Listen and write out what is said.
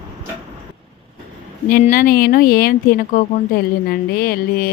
నిన్న నేను ఏం తినుకోకుండా వెళ్ళినండి. వెళ్ళి.